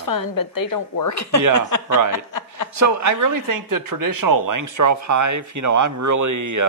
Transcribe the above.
Fun, but they don't work. Yeah, right. So I really think the traditional Langstroth hive, you know, I'm really